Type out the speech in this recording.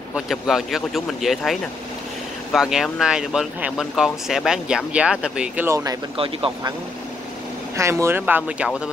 Con chụp gần cho các cô chú mình dễ thấy nè. Và ngày hôm nay thì bên hàng bên con sẽ bán giảm giá, tại vì cái lô này bên con chỉ còn khoảng 20 đến 30 chậu thôi.